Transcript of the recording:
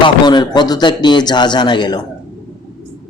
পাপনের পদত্যাগ নিয়ে যা জানা গেল।